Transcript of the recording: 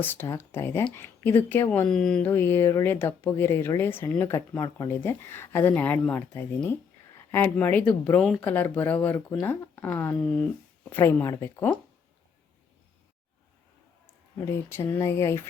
Roast ಆಗ್ತಾಯಿದೆ. ಇದಕ್ಕೆ ಒಂದು ಈರುಳ್ಳಿ, ದಪ್ಪಗಿರೋ ಈರುಳ್ಳಿ ಸಣ್ಣ ಕಟ್ ಮಾಡ್ಕೊಂಡಿದ್ದೆ, ಅದನ್ನು ಆ್ಯಡ್ ಮಾಡ್ತಾಯಿದ್ದೀನಿ. ಆ್ಯಡ್ ಮಾಡಿ ಇದು ಬ್ರೌನ್ ಕಲರ್ ಬರೋವರೆಗೂ ಫ್ರೈ ಮಾಡಬೇಕು. ನೋಡಿ, ಚೆನ್ನಾಗಿ ಹೈ.